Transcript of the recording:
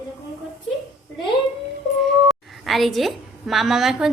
এরকম করছি। আর এই যে মামাম এখন।